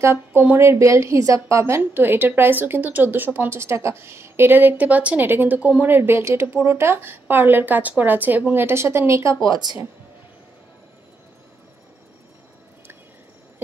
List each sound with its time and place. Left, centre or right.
0.0 s a woman's voice: right
1.8 s a woman's voice: right